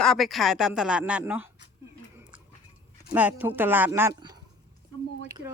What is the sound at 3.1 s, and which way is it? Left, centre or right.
Speech, centre.